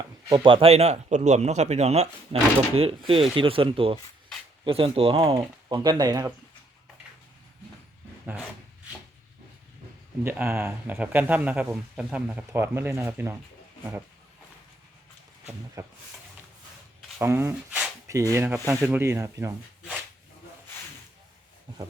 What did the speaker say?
บ่ปลอดภัยเนาะรถรวมเนาะครับพี่น้องเนาะนะครับก็คือขี่รถส่วนตัว รถส่วนตัวเฮาป้องกันได้นะครับ นะครับ นะครับการทำนะครับผมการทำนะครับถอดหมดเลยนะครับพี่น้องนะครับ นะครับ ของผีนะครับทางชลบุรีนะครับพี่น้อง นะครับ